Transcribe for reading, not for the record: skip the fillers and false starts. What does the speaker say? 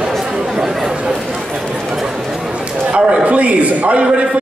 All right, please, are you ready for